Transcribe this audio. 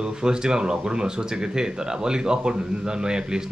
First डेमा vlog गरौँ भनेर सोचेको थिएँ, तर अब अलिकति अक्वर्ड हुन्छ नि त नयाँ प्लेस।